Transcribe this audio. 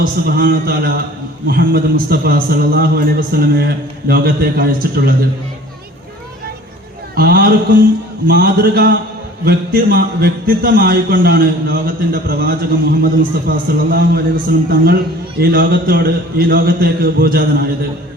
സുബ്ഹാനഹു വ തആല മുഹമ്മദ് മുസ്തഫ സല്ലല്ലാഹു അലൈഹി വസല്ലമയെ ലോകത്തേക്ക് അയച്ചിട്ടുള്ളത്. ആർക്കും മാതൃക വ്യക്തിത്വമായിക്കൊണ്ടാണ് ലോകത്തിന്റെ പ്രവാചകൻ മുഹമ്മദ് മുസ്തഫ സല്ലല്ലാഹു അലൈഹി വസല്ലം തങ്ങൾ ഈ ലോകത്തേക്ക് ഭൂജാതനായത്.